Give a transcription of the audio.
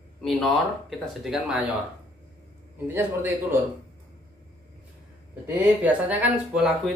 Minor kita jadikan mayor. Intinya seperti itu lur. Jadi biasanya kan sebuah lagu.